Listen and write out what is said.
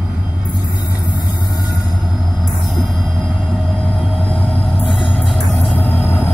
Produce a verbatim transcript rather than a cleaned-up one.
(no speech)